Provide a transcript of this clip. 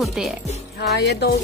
होते हैं। हाँ, ये दो।